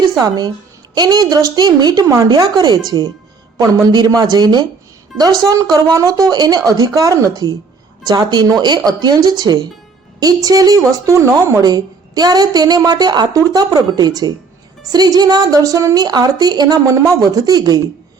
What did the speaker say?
સામે એની દ્રષ્ટિ મીટ માંડ્યા કરે છે, પણ મંદિરમાં જઈને દર્શન કરવાનો તો એને અધિકાર નથી. જાતિનો એ અત્યંજ છે. ઈચ્છેલી વસ્તુ ન મળે ત્યારે તેને માટે આતુરતા પ્રગટે છે. શ્રીજીના દર્શનની આરતી એના મનમાં વધતી ગઈ.